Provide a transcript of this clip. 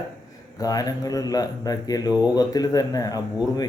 ഗാനങ്ങളുള്ള ഉണ്ടാക്കിയ ലോകത്തിൽ തന്നെ അപൂർവ.